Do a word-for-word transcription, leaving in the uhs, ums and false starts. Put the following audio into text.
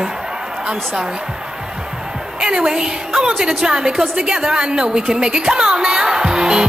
I'm sorry. Anyway, I want you to try me, 'cause together I know we can make it. Come on now.